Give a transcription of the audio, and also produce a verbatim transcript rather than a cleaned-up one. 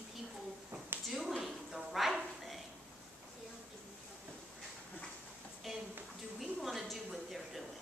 People doing the right thing. And do we want to do what they're doing?